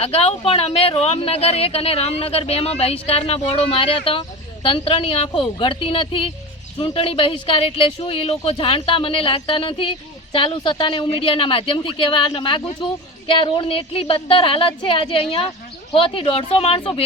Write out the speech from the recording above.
અગાઉ પણ અમે રામનગર 1 અને રામનગર 2માં બહિષ્કારના બોર્ડો માર્યા હતા. તંત્રની આંખો ઉઘડતી નથી. ચૂંટણી બહિષ્કાર એટલે શું એ લોકો જાણતા મને લાગતા નથી. ચાલુ સત્તાને હું મીડિયાના માધ્યમથી કહેવા માગું છું કે આ રોડની એટલી બદતર હાલત છે. આજે અહીંયા 100થી 150 માણસો.